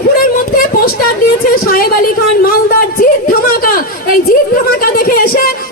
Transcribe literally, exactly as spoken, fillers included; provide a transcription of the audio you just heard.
মধ্যে পোস্টার দিয়েছে সাহেব আলী খান মালদার জিৎ ধামাকা। এই জিৎ ধামাকা দেখে এসে।